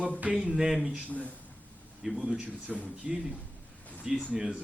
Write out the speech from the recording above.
Слабке й немічне, і, будучи в цьому тілі, здійснює.